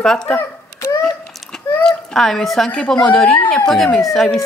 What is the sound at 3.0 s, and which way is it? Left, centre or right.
Speech, centre.